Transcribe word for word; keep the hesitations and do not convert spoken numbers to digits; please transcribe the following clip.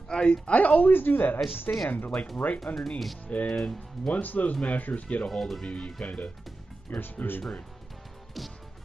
I, I always do that. I stand, like, right underneath. And once those mashers get a hold of you, you kinda are You're, you're screwed. screwed.